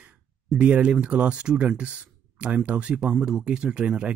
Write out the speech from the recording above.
Dear 11th class students, I am Tauseef Ahmad, vocational trainer.